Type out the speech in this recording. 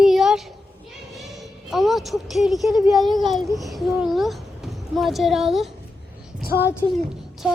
Bir yer. Ama çok tehlikeli bir yere geldik. Zorlu, maceralı. Tatil.